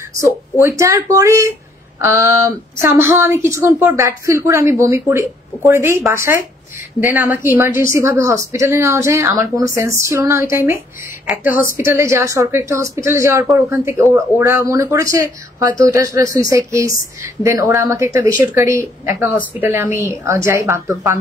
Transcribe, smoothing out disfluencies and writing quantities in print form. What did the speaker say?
So ওইটার পরে somehow আমি কিছুক্ষণ পর ব্যাড ফিল করে আমি বমি করে করে দিই বাসায়। দেন আমাকে ইমার্জেন্সি ভাবে হসপিটালে নেওয়া যায়। আমার কোনো সেন্স ছিল না ওই টাইমে। একটা হসপিটালে যাওয়া, সরকারি একটা হসপিটালে যাওয়ার পর ওখান থেকে ওরা মনে করেছে হয়তো এটা একটা সুইসাইড কেস। দেন ওরা আমাকে একটা বেসরকারি একটা হসপিটালে আমি যাই।